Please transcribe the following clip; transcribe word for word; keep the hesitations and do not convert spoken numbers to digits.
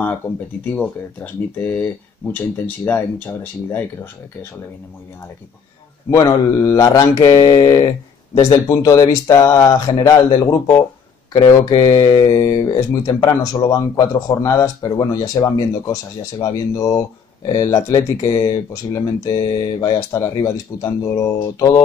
Competitivo que transmite mucha intensidad y mucha agresividad y creo que eso le viene muy bien al equipo. Bueno, el arranque desde el punto de vista general del grupo creo que es muy temprano, solo van cuatro jornadas, pero bueno, ya se van viendo cosas, ya se va viendo el Athletic, que posiblemente vaya a estar arriba disputándolo todo.